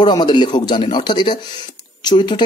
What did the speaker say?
আমাদের লেখক জানেন। অর্থাৎ এটা চরিত্রটা।